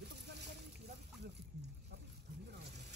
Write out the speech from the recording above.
Itu kan iki tapi sudah gede. Tapi gini.